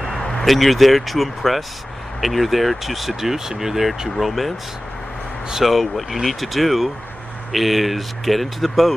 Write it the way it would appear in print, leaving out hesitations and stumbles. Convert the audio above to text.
And you're there to impress, and you're there to seduce, and you're there to romance. So what you need to do is get into the boat.